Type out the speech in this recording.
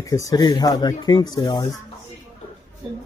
السرير هذا king size.